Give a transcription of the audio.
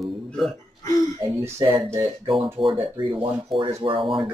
And you said that going toward that 3-to-1 port is where I want to